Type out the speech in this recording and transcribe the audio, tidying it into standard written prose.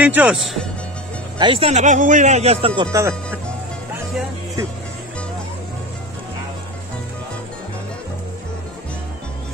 Pinchos. Ahí están abajo, güey, ya están cortadas. Sí.